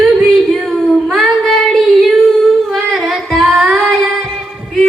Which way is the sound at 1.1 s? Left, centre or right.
Centre.